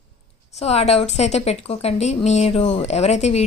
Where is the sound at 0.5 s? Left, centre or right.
Left.